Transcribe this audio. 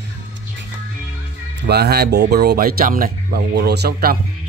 Và hai bộ Pro 700 này và một Pro 600.